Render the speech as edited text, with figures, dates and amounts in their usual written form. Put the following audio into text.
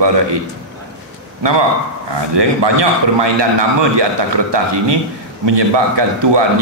Faraid. Nampak? Banyak permainan nama di atas kertas ini menyebabkan tuan.